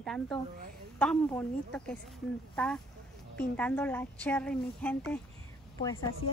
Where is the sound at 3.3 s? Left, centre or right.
Centre.